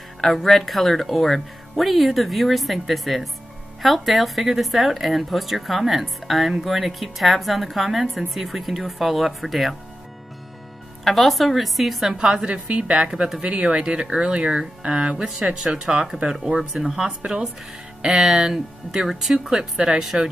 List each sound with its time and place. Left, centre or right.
0.2 s speech: centre
11.1 s speech: centre
12.2 s speech: centre
13.4 s speech: right
18.0 s speech: centre
19.5 s speech: right